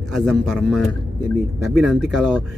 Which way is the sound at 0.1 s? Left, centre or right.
Centre.